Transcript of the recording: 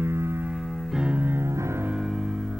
(no speech)